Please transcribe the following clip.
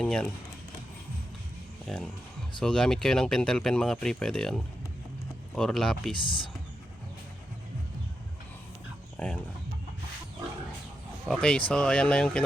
Ganyan. Ayan. So gamit kayo ng pentel pen, mga pre, pwede yan. Or lapis. Ayan. Okay, so ayan na yung